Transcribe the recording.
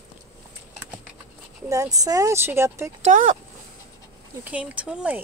That's it. She got picked up. You came too late.